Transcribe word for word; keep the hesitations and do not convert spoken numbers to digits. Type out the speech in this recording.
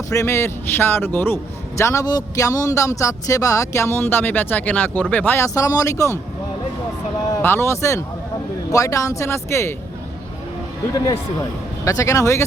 ফ্রেমের ষাড় গরু। জানাবো কেমন দাম চাচ্ছে বা কেমন দামে বেচা কেনা করবে। ভাই, আসসালামু আলাইকুম, ভালো আছেন? কয়টা আনছেন আজকে? দুইটা নিয়ে আসছি ভাই। বেচা কেনা হয়ে গেছে?